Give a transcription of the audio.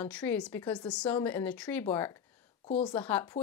Trees because the soma in the tree bark cools the hot